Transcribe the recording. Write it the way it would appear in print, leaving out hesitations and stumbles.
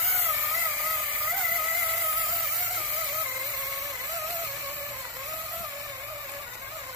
(no speech)